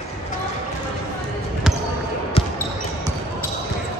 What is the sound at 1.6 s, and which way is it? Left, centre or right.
Basketball bounce, centre.